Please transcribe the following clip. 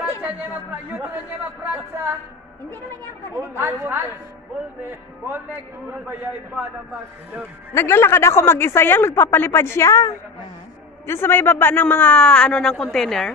Praca nie ma jutro nie ma praca. Hindi naman niya ako Wolne, Wolne, kurwa, ja jebana masz. Naglalakad ako mag-isa yang, nagpapalipad siya. Diyan sa may baba ng mga ano ng container.